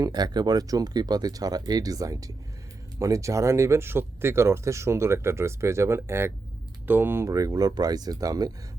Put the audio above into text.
একেবারে চমকি পাতি ছাড়া এই ডিজাইনটি, মানে যারা নেবেন সত্যিকার অর্থে সুন্দর একটা ড্রেস পেয়ে যাবেন একদম রেগুলার প্রাইসের দামে।